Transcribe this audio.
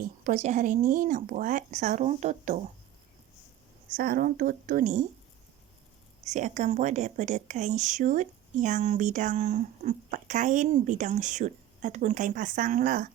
Projek hari ni nak buat sarung toto. Sarung toto ni saya akan buat daripada kain shoot yang bidang empat, kain bidang shoot ataupun kain pasang lah.